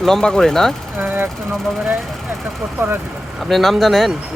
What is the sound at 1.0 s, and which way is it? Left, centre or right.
Speech, right.